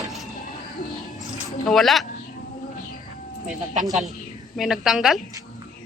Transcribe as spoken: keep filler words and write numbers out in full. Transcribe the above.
Nawala. May nagtanggal. May nagtanggal?